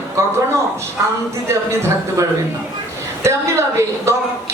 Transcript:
কখনো শান্তিতে আপনি থাকতে পারবেন না। তেমনি ভাবে।